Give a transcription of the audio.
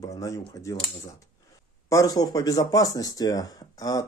Она не уходила назад. Пару слов по безопасности.